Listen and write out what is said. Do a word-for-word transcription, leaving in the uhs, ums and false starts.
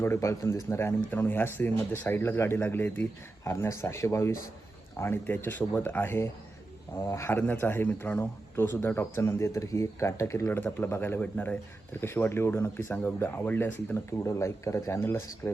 जोडी पळताना दिसणार आहे. आणि मित्रांनो, ह्याच सीमध्ये साईडलाच गाडी लागली आहे ती हरण्या सहाशे बावीस आणि त्याच्यासोबत आहे अं, हरण्याचा आहे मित्रांनो, तो सुद्धा टॉपचा नंदी आहे. तर ही एक काटाकीर लढत आपल्याला बघायला भेटणार आहे. तर कशी वाटली व्हिडिओ नक्की सांगा. व्हिडिओ आवडले असेल तर नक्की व्हिडिओ लाईक करा, चॅनलला सबस्क्राईब.